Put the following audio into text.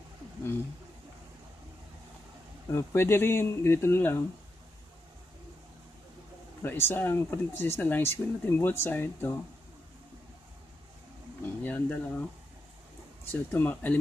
Pwede rin, ganito na lang. Para isang parenthesis na lang, square natin both side to. Yan, dalawa. So, ito,